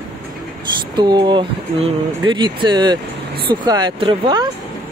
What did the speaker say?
Что горит сухая трава.